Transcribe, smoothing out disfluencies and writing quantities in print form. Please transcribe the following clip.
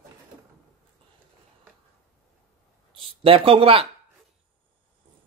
Đẹp không các bạn?